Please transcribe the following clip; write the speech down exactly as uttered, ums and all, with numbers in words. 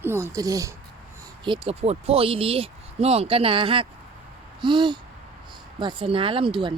น้องก็ได้ เฮ็ดกระโพดพ่ออีหลีน้องก็น่าฮัก เฮ้ย วาสนาลำดวน